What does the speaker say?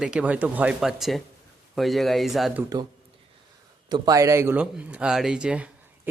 দেখে হয়তো ভয় পাচ্ছে। ওই যে গাইজ আর দুটো তো পায়রা এগুলো। আর এই যে।